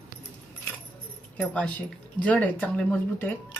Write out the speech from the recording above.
हे बघा, असे जड आहेत, चांगले मजबूत आहेत.